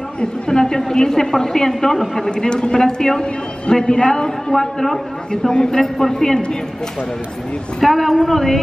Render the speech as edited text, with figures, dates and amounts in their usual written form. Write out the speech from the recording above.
De subsanación 15%, los que requieren recuperación, retirados 4, que son un 3%. Cada uno de